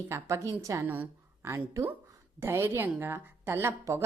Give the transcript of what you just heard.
అప్పగించాను అంటూ ధైర్యంగా తల పొగ.